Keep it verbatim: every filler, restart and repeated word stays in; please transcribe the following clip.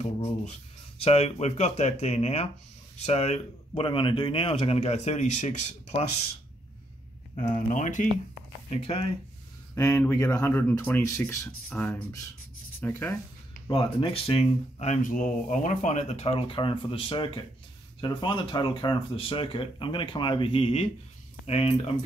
Rules. So we've got that there now. So what I'm gonna do now is I'm gonna go thirty-six plus, uh, ninety, okay, and we get a hundred and twenty-six ohms, okay. Right, the next thing, Ohm's law. I wanna find out the total current for the circuit. So to find the total current for the circuit, I'm gonna come over here and I'm